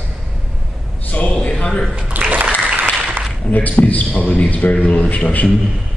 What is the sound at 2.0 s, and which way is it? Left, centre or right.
Speech, right.